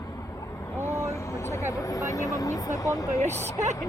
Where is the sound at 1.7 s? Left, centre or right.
Left.